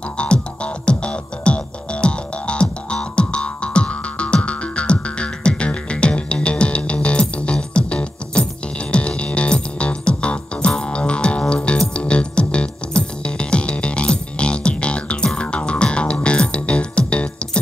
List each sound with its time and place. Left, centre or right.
0.2 s music: left